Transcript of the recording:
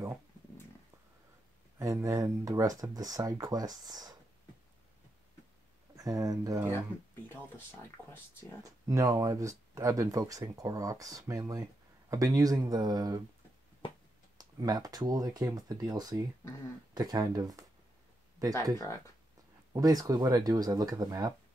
And then the rest of the side quests. And you haven't beat all the side quests yet? No, I've been focusing Koroks mainly. I've been using the map tool that came with the DLC to kind of basically backtrack. Well, basically what I do is I look at the map.